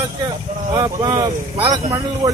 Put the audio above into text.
పాలక మండలి కూడా.